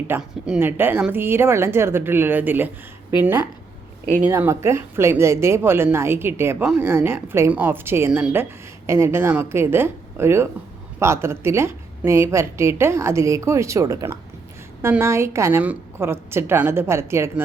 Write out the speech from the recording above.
കേട്ടോ. എന്നിട്ട് നമ്മൾ തീരെ വെള്ളം ചേർത്തിട്ടില്ലല്ലോ ഇതിൽ. പിന്നെ ഇനി നമുക്ക് ഫ്ലെയിം ഇതേപോലെ ഒന്നായി കിട്ടിയപ്പോൾ ഞാൻ ഫ്ലെയിം ഓഫ് ചെയ്യുന്നുണ്ട്. എന്നിട്ട് നമുക്ക് ഇത് ഒരു പാത്രത്തിൽ നെയ്യ് പുരട്ടിയിട്ട് അതിലേക്ക് ഒഴിച്ചു കൊടുക്കണം. നന്നായി കനം കുറച്ചിട്ടാണ് ഇത് പരത്തിയെടുക്കുന്നത്.